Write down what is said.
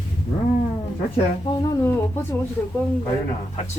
좋지. 아, 나는 오빠 집 옷이 될 거였는데. 가윤아. 같이.